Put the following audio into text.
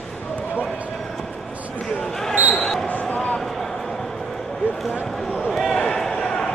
Get that.